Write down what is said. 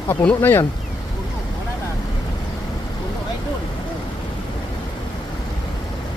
Ah, puno na yan. Puno, wala na. Puno, idol.